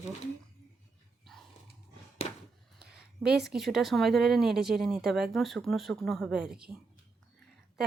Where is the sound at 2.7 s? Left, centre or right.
Centre.